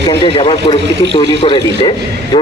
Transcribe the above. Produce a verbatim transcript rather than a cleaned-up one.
কেন্দ্রে যাবার পরিস্থিতি তৈরি করে দিতে।